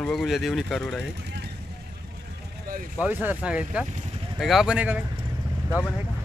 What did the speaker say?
बघूया, देवणी कारोड आहे. 22,000 सांगायचं का? काय गाभण आहे का? काय गाभण आहे का?